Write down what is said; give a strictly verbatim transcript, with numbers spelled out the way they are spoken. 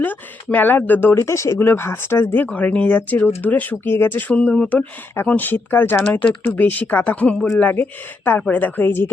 মেলার দড়িতে, সেগুলো ভাঁজ টাজ দিয়ে ঘরে নিয়ে যাচ্ছে। রোদ্দুরে শুকিয়ে গেছে সুন্দর মতন। এখন শীতকাল জানোই তো, একটু বেশি কাঁথা কম্বল লাগে। তারপরে দেখো এই যে।